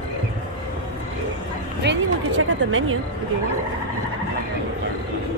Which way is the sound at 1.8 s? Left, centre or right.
Right.